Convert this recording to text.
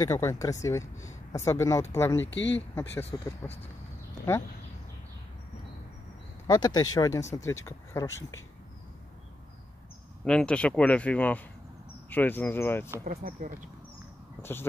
Какой он красивый. Особенно вот плавники. Вообще супер просто. А? Вот это еще один, смотрите, какой хорошенький. Гляньте, що Коля піймав. Що це називається? Красноперочка. Це що?